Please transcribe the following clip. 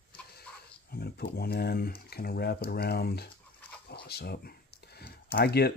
I'm going to put one in, kind of wrap it around, pull this up. I get